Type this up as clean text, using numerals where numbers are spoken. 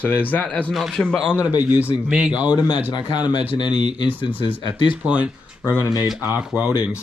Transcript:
So there's that as an option, but I'm going to be using MIG. I would imagine, I can't imagine any instances at this point where I'm going to need arc welding.